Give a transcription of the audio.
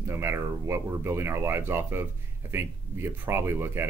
No matter what we're building our lives off of, I think we could probably look at